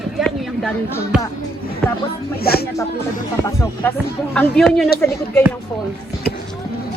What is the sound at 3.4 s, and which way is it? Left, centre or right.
Speech, centre.